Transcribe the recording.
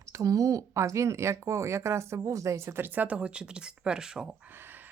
Тому, а він якраз це був, здається, 30-го чи 31-го.